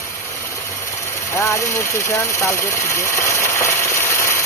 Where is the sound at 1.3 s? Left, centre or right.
Left.